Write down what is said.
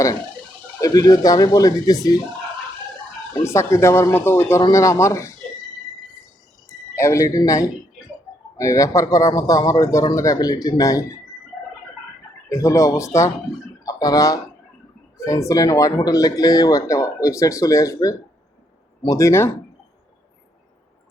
পারেন। এই ভিডিওতে আমি বলে দিতেছি, আমি চাকরি দেওয়ার মতো ওই ধরনের আমার অ্যাবিলিটি নাই, মানে রেফার করার মতো আমার ওই ধরনের অ্যাবিলিটি নাই। এ হলো অবস্থা। আপনারা ফেন্সিলেন হোয়াইট হোটেল লিখলেও একটা ওয়েবসাইট চলে আসবে, মদিনা।